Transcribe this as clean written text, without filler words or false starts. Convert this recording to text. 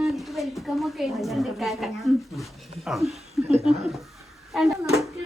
Welcome ഒക്കെ എഴുതിയിട്ടുണ്ട് കാക്ക. കണ്ടോ? നമുക്ക്.